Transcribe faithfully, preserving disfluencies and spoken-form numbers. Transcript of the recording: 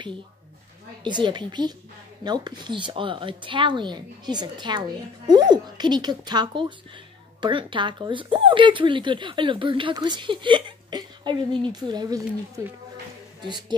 P. Is he a P P? Nope, he's uh, Italian. He's Italian. Ooh, can he cook tacos? Burnt tacos. Ooh, that's really good. I love burnt tacos. I really need food. I really need food. Just get.